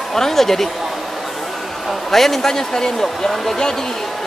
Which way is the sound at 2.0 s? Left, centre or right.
Centre.